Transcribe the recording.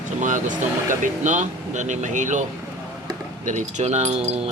Sa mga gustong magkabit, no? Gani mahilo. Diretso ng.